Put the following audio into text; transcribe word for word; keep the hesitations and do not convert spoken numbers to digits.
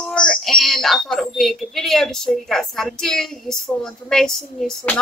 And I thought it would be a good video to show you guys how to do useful information, useful knowledge.